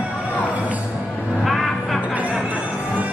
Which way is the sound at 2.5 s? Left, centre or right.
Right.